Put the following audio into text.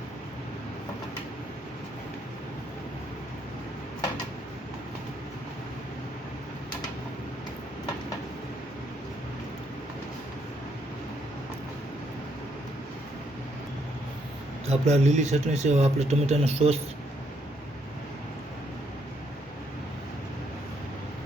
તો આપણે લીલી ચટણી છે, આપણે ટમેટાનો સોસ.